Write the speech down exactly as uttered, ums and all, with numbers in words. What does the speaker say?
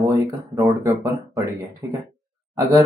वो एक रोड के ऊपर पड़ी है, ठीक है। अगर।